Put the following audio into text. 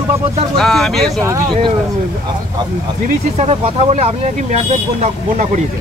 না, আমি এসব অভিযোগ করতে ডিবিসির সাথে কথা বলে আপনি নাকি ম্যানমেড বন্যা করিয়েছেন।